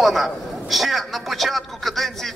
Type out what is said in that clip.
Ще на початку каденції.